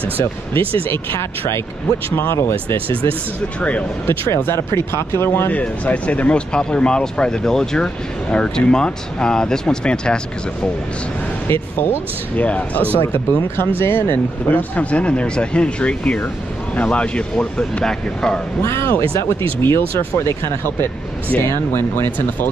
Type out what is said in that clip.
And so this is a Catrike. Which model is this? This is the Trail. The Trail. Is that a pretty popular one? It is. I'd say their most popular model is probably the Villager or Dumont. This one's fantastic because it folds. It folds? Yeah. Oh, so like the boom comes in and... The boom comes in and there's a hinge right here and allows you to fold it, put it in the back of your car. Wow. Is that what these wheels are for? They kind of help it stand when it's in the fold?